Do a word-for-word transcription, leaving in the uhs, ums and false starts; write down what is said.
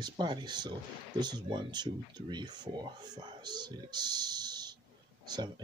Body. So this is one, two, three, four, five, six, seven,